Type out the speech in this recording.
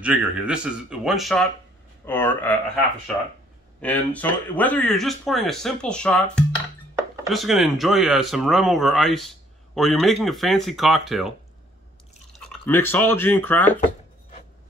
Jigger here. This is one shot or a half a shot. And so whether you're just pouring a simple shot, just going to enjoy some rum over ice, or you're making a fancy cocktail, mixology and craft.